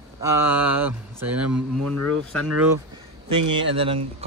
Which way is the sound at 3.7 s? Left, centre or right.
Centre.